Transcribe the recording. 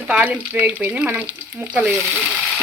తాలింపు వేగిపోయింది. మనం ముక్కలు.